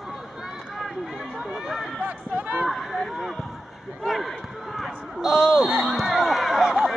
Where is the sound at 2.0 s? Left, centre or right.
Right.